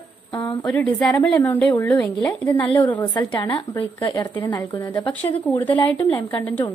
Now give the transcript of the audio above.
ഒരു ഡിസൈറബിൾ എമൗണ്ടേ ഉള്ളൂവെങ്കിൽ ഇത് നല്ലൊരു റിസൾട്ടാണ് ബ്രിക്ക് എർത്തിന് നൽകുന്നത്. പക്ഷെ അത് കൂടുതലായിട്ടും ലൈം കണ്ടന്റ്.